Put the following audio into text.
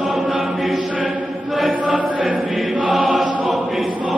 Nam više, plesat se zbiva što pismo.